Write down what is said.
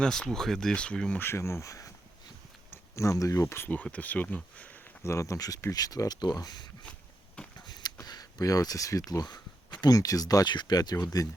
Не слухає, дає свою машину. Нам дає його послухати все одно. Зараз там щось 3:30. Появиться світло в пункті здачі в 5 годині.